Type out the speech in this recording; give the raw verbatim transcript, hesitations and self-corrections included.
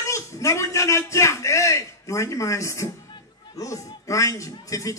Ruth. Nabunya najja. Eh. Wangi master. Ruth. Wangi. Fifi.